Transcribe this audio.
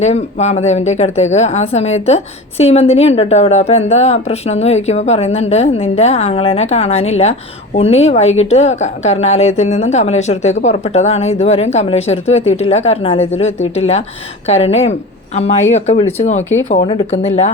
വാമദേവന്റെയൊക്കെ അടുത്തേക്ക്. ആ സമയത്ത് സീമന്തിനി ഉണ്ട് കേട്ടോ അവിടെ. അപ്പോൾ എന്താ പ്രശ്നം എന്ന് ചോദിക്കുമ്പോൾ പറയുന്നുണ്ട്, നിന്റെ ആങ്ങളേനെ കാണാനില്ല, ഉണ്ണി വൈകിട്ട് കരുണാലയത്തിൽ നിന്നും കമലേശ്വരത്തേക്ക് പുറപ്പെട്ടതാണ്, ഇതുവരെയും കമലേശ്വരത്തും എത്തിയിട്ടില്ല, കരുണാലയത്തിലും എത്തിയിട്ടില്ല. കരുണയും അമ്മായിയും ഒക്കെ വിളിച്ചു നോക്കി ഫോൺ എടുക്കുന്നില്ല.